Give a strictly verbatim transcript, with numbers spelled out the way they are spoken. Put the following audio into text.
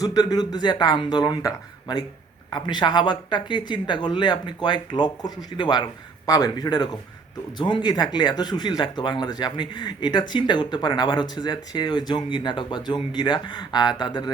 হুজুরদের বিরুদ্ধে যে একটা আন্দোলনটা, মানে আপনি শাহবাগটাকে চিন্তা করলে আপনি কয়েক লক্ষ সুশীলে বার পাবেন, বিষয়টা এরকম। তো জঙ্গি থাকলে এত সুশীল থাকতো বাংলাদেশে, আপনি এটা চিন্তা করতে পারেন। আবার হচ্ছে যে সে ওই জঙ্গির নাটক বা জঙ্গিরা তাদের।